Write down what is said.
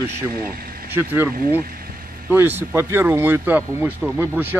Следующему четвергу. То есть по первому этапу мы что? Мы брусчатку.